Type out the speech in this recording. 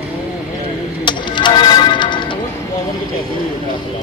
I want to get that beer you were talking about.